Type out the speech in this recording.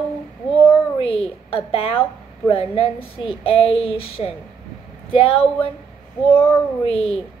Worry about pronunciation. Don't worry.